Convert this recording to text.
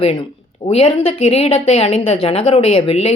வேணும். உயர்ந்த கிரீடத்தை அணிந்த ஜனகருடைய வில்லை.